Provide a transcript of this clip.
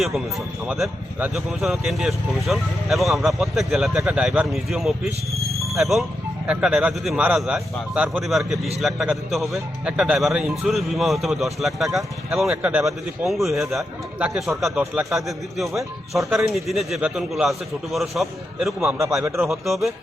Commission, আমাদের রাজ্য commission ও কেন্দ্রীয় কমিশন, এবং আমরা প্রত্যেক জেলাতে একটা driver museum office এবং একটা ড্রাইভার যদি মারা যায় তার পরিবারকে 20 লাখ টাকা দিতে হবে, একটা ড্রাইভারের ইন্স্যুরেন্স বিমা হতে হবে 10 লাখ টাকা, এবং একটা ড্রাইভার যদি পঙ্গু হয়ে যায় তাকে সরকার 10 লাখ টাকা দিতে হবে। সরকারের নীতিনে যে বেতনগুলো আছে ছোটো বড় সব এরকম আমরা প্রাইভেটেরও হতে হবে।